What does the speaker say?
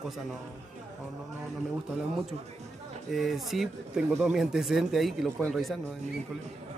Cosas no me gusta hablar mucho. Sí, tengo todos mis antecedentes ahí que lo pueden revisar, no hay ningún problema.